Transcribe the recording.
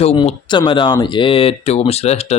ഉത്തമരാണ്, ഏറ്റവും ശ്രേഷ്ഠ.